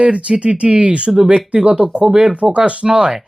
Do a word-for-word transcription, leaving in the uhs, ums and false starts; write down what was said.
চিঠিটি শুধু ব্যক্তিগত ক্ষোভের প্রকাশ নয়।